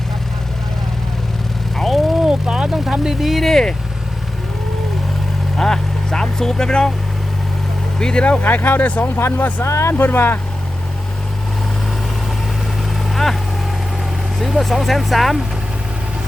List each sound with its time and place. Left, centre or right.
1.7 s vehicle: centre
2.2 s vehicle: centre
3.2 s speech: centre
5.5 s speech: centre
7.9 s speech: centre
8.4 s speech: left
9.1 s speech: left
14.3 s speech: centre